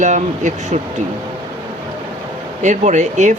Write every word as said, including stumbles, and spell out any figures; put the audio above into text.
একষট্টি। এরপরে এফ।